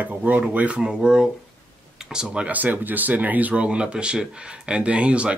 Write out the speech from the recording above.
Like a world away from a world. So like I said, we just sitting there, he's rolling up and shit. And then he was like,